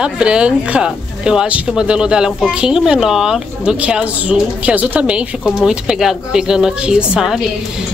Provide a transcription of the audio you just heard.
A branca, eu acho que o modelo dela é um pouquinho menor do que a azul, que a azul também ficou muito pegando aqui, sabe?